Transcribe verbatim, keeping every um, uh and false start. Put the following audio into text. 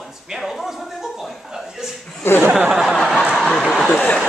We had older ones? What did they look like? Uh, yes.